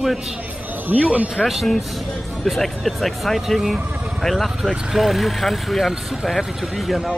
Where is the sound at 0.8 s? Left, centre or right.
Right.